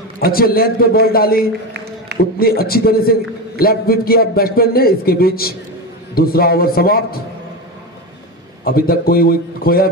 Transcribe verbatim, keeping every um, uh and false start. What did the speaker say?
अच्छे लेंथ पे बॉल डाली, उतनी अच्छी तरह से लेफ्ट विप किया बैट्समैन ने। इसके बीच दूसरा ओवर समाप्त, अभी तक कोई विकेट खोया।